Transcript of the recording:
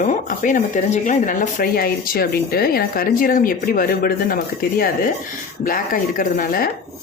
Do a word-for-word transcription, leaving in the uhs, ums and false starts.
அப்போயே நம்ம தெரிஞ்சுக்கலாம் இது நல்லா ஃப்ரை ஆயிடுச்சு அப்படின்ட்டு. ஏன்னா கருஞ்சீரகம் எப்படி வறுபடுதுன்னு நமக்கு தெரியாது, பிளாக்காக இருக்கிறதுனால.